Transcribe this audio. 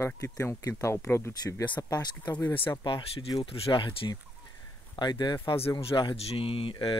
Para que tenha um quintal produtivo. E essa parte que talvez vai ser a parte de outro jardim. A ideia é fazer um jardim.